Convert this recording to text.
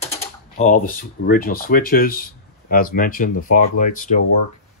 All the original switches, as mentioned, the fog lights still work.